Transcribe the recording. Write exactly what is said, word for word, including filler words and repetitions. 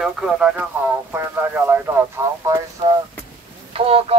游客，大家好，欢迎大家来到长白山坡高。